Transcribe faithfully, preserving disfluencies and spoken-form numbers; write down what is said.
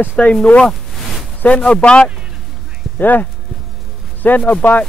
This time, Noah, centre back, yeah? Centre back.